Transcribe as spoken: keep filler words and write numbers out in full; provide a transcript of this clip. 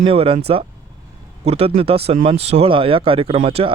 मान्यवरांचा कृतज्ञता सन्मान सोहळा या कार्यक्रमाचे.